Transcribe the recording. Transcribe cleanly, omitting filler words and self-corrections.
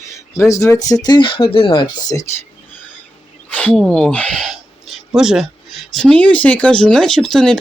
Без 20 11. Фу. Боже, сміюся і кажу, начебто не.